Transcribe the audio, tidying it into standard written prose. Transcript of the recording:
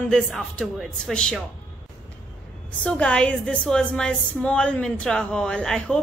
This afterwards for sure. So guys, this was my small Myntra haul. I hope